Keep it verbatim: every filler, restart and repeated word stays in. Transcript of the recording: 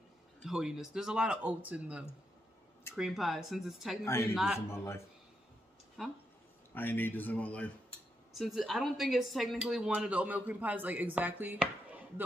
Oatiness. There's a lot of oats in the cream pie since it's technically not. I ain't eat this in my life. Huh? I ain't eat this in my life. Since it, I don't think it's technically one of the oatmeal cream pies, like exactly the